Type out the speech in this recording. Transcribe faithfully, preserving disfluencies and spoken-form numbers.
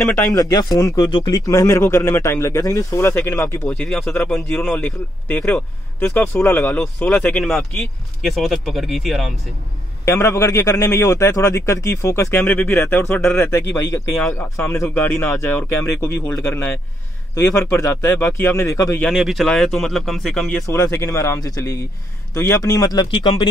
में टाइम लग गया फ़ोन को जो क्लिक मैं मेरे को करने में टाइम लग गया था, लेकिन सोलह सेकंड में आपकी पहुंची थी। आप सत्रह पॉइंट जीरो नौ देख रहे हो तो इसको आप सोलह लगा लो, सोलह सेकंड में आपकी ये सौ तक पकड़ गई थी आराम से। कैमरा पकड़ के करने में ये होता है थोड़ा दिक्कत कि फोकस कैमरे पे भी रहता है और थोड़ा डर रहता है कि भाई कहीं सामने से गाड़ी ना आ जाए और कैमरे को भी होल्ड करना है, तो ये फ़र्क पड़ जाता है। बाकी आपने देखा भैया ने अभी चलाया है तो मतलब कम से कम ये सोलह सेकंड में आराम से चलेगी। तो ये अपनी मतलब कि कंपनी।